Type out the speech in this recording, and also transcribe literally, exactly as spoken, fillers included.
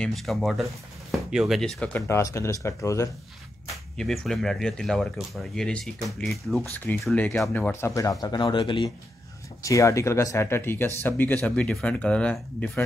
इसका बॉर्डर ये हो गया जिसका कंट्रास्ट के अंदर इसका ट्राउज़र, ये भी फुल एम्ब्रॉयडरी है तिल्ला वर्क के ऊपर। ये इसकी complete look, screenshot लेके आपने व्हाट्सएप पे रब्ता करना ऑर्डर के लिए। छः आर्टिकल का सेट है, ठीक है। सभी के सभी डिफरेंट कलर है, डिफरेंट।